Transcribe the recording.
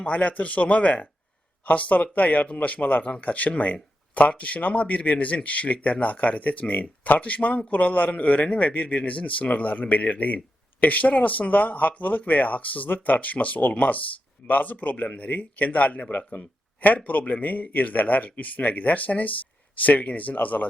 Hal hatır sorma ve hastalıkta yardımlaşmalardan kaçınmayın. Tartışın ama birbirinizin kişiliklerine hakaret etmeyin. Tartışmanın kurallarını öğrenin ve birbirinizin sınırlarını belirleyin. Eşler arasında haklılık veya haksızlık tartışması olmaz. Bazı problemleri kendi haline bırakın. Her problemi irdeler, üstüne giderseniz sevginizin azalacağı.